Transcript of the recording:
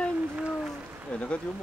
Ja, dan gaat hij.